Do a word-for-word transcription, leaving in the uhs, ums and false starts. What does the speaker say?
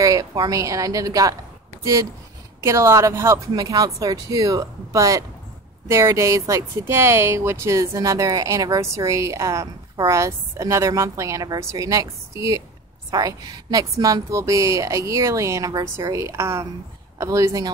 It for me, and I did got did get a lot of help from a counselor too, but there are days like today, which is another anniversary um, for us, another monthly anniversary. Next year, sorry, next month will be a yearly anniversary um, of losing a